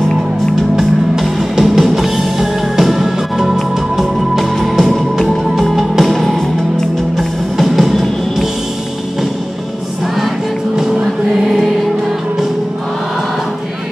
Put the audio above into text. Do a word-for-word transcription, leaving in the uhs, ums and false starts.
Sai da tua tenda.